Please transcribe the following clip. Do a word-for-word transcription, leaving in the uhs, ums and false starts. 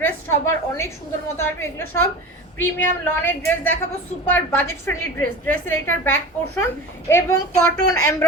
Dress সবার অনেক সুন্দর মতো আসবে। এগুলো সব প্রিমিয়াম লনের ড্রেস দেখাবো, super budget friendly dress. ড্রেসের এটার ব্যাক পোর্শন এবং কটন।